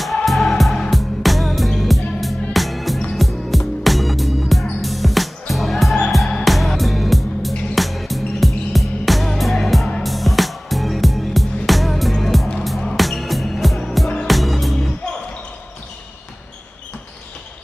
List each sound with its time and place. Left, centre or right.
0.0 s music: centre